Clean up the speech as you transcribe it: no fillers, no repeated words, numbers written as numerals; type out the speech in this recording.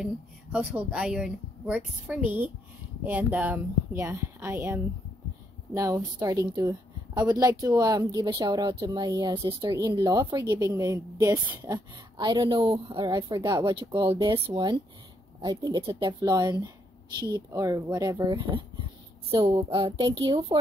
Household iron works for me. And yeah, I am now starting to, I would like to give a shout out to my sister-in-law for giving me this. I don't know, or I forgot what you call this one. I think it's a Teflon sheet or whatever. So thank you for